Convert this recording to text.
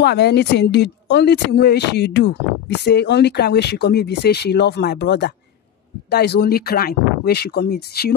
Am anything. The only thing wey she do be say, only crime wey she commit be say she love my brother. That is only crime wey she commit. She.